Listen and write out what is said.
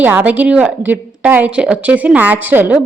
యాదగిరి గుట్ట వచ్చేసి న్యాచురల్.